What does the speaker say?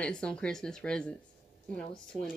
Some Christmas presents when I was 20.